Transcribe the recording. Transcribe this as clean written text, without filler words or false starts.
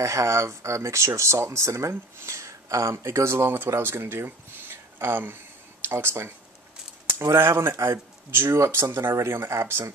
I have a mixture of salt and cinnamon. It goes along with what I was going to do. I'll explain. What I have on the, I drew up something already on the absinthe.